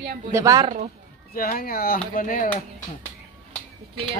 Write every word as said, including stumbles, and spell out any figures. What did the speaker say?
De barro. Se van a poner.